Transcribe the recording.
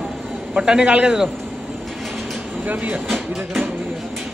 पट्टा निकाल के दे दो।